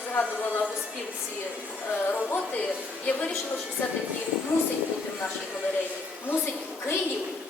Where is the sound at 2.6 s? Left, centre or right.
Left.